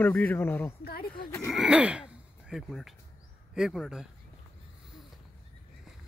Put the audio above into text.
Video बना रहा हूँ। गाड़ी खोल। एक मिनट, एक मिनट है।